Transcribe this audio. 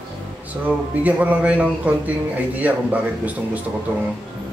So, bigyan ko lang kayo ng konting idea kung bakit gustong gusto ko tong